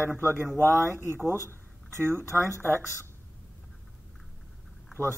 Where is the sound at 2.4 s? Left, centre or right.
Right.